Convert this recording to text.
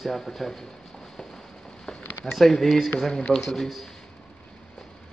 Protected. I say these because I mean both of these.